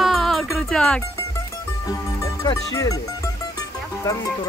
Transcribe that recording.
Крутяк! Это качели. Там.